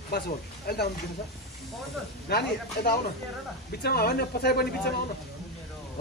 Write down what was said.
बस हो, अहिले त आउनु दिनु सर। नानी यता आउन, बिचमा होइन, पछाडि पनि बिचमा आउन।